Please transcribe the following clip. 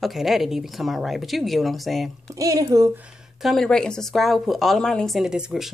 Okay, that didn't even come out right, but you get what I'm saying. Anywho, comment, rate, and subscribe. We'll put all of my links in the description.